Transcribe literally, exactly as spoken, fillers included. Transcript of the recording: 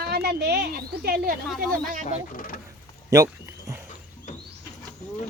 อันนั้นเด้อันกุญแจเลือดเอากุญแจเลือดมาอันเบิ่ง ยก